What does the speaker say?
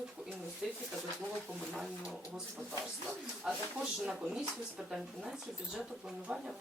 Інвестицій та житлово-комунального господарства, а також на комісію з питань фінансів, бюджету, планування.